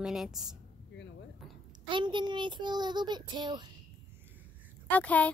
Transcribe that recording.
Minutes. You're gonna what? I'm gonna read for a little bit too. Okay.